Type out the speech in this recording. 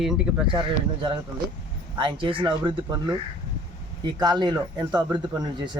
ఇంటికి ప్రచారం చేయడం జరుగుతుంది. ఆయన చేసిన అభివృద్ధి పనులు, ఈ కాలనీలో ఎంతో అభివృద్ధి పనులు చేశారు.